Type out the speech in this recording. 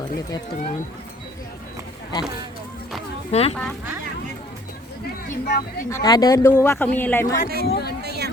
วนแป๊บๆตรงนู้น ไป ฮะ เดินดูว่าเขามีอะไรมั้ง